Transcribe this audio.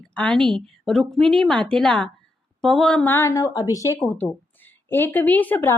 आणि रुक्मिणी मातेला पवमान अभिषेक होतो. 21.